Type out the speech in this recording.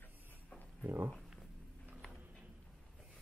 Ja.